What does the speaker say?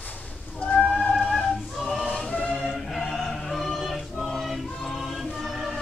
One sovereign and but one command.